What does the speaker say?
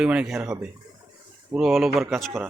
পরিমাণে ঘের হবে, পুরো অল ওভার কাজ করা।